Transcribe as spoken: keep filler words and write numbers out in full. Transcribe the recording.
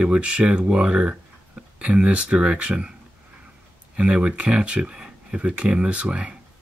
It would shed water in this direction, and they would catch it if it came this way.